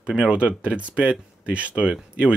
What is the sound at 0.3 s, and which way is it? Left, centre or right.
Speech, right.